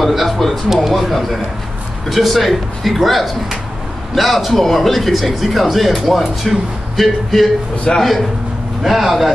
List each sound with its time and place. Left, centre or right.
0.0 s speech: centre
7.9 s a man's voice: centre
8.8 s speech: centre